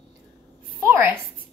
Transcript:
Forests.